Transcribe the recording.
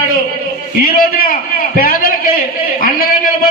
ఈ రోజున పేదలకి అండగా నిలబడి.